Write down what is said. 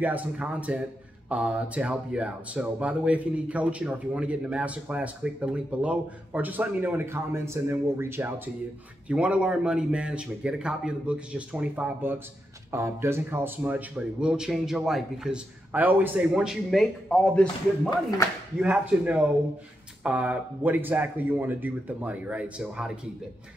Guys some content to help you out. So by the way, if you need coaching or if you want to get in the masterclass, click the link below or just let me know in the comments and then we'll reach out to you. If you want to learn money management, get a copy of the book. It's just 25 bucks. Doesn't cost much, but it will change your life because I always say once you make all this good money, you have to know what exactly you want to do with the money, right? So how to keep it.